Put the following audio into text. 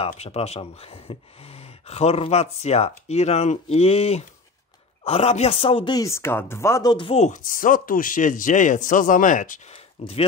Przepraszam. Chorwacja, Iran i Arabia Saudyjska 2-2. Co tu się dzieje? Co za mecz? Dwie